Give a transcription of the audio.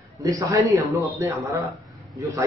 निस्सहाय नहीं, हम लोग अपने हमारा जो।